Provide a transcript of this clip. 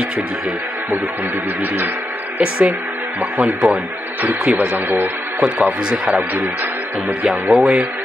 Icyo gihe mu 2000. Ese Mahoniboni, uri kwibaza ngo ko twavuze haraguru umuryango we?